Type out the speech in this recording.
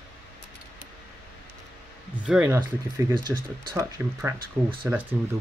Very nice looking figures, just a touch impractical Celestion with the